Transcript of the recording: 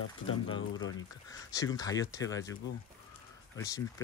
부담 가고 그러니까 지금 다이어트 해가지고 열심히.